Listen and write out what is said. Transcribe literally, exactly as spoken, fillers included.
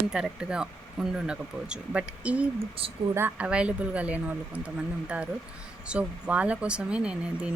కరెక్ట్గా ఉండి ఉండకపోవచ్చు. బట్ ఈ బుక్స్ కూడా అవైలబుల్గా లేని వాళ్ళు కొంతమంది ఉంటారు. సో వాళ్ళ కోసమే నేను దీన్ని.